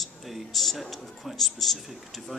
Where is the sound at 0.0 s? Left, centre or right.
Centre.